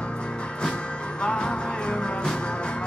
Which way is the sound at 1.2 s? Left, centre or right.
Left.